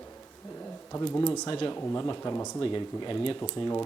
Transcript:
Tabii bunu sadece onların aktarması da gerekiyor. Emniyet olsun yine.